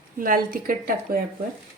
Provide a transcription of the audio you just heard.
लाल तिखट टाकूया आपण.